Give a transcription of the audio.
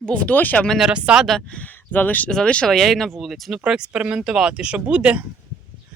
Був дощ, а в мене розсада, залишила я її на вулиці. Ну, проекспериментувати, що буде.